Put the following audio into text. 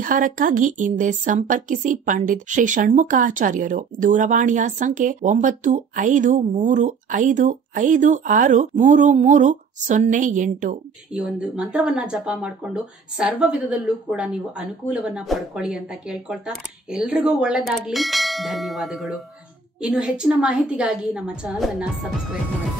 ಪರಿಹಾರಕ್ಕಾಗಿ ಹಿಂದೆ ಸಂಪರ್ಕಿಸಿ ಪಂಡಿತ್ ಶ್ರೀ ಷಣ್ಮುಖಾಚಾರ್ಯರು. ದೂರವಾಣಿಯ ಸಂಖ್ಯೆ 9535563308. ಈ ಒಂದು ಮಂತ್ರವನ್ನ ಜಪ ಮಾಡಿಕೊಂಡು ಸರ್ವ ವಿಧದಲ್ಲೂ ಕೂಡ ನೀವು ಅನುಕೂಲವನ್ನ ಪಡ್ಕೊಳ್ಳಿ ಅಂತ ಕೇಳ್ಕೊಳ್ತಾ ಎಲ್ರಿಗೂ ಒಳ್ಳೇದಾಗ್ಲಿ. ಧನ್ಯವಾದಗಳು. ಇನ್ನು ಹೆಚ್ಚಿನ ಮಾಹಿತಿಗಾಗಿ ನಮ್ಮ ಚಾನೆಲ್ ಅನ್ನ ಸಬ್ಸ್ಕ್ರೈಬ್ ಮಾಡಿ.